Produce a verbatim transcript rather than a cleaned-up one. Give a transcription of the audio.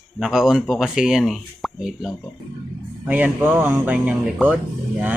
Naka-on po kasi yan eh. Wait lang po. Ayan po ang kanyang likod. Ayan.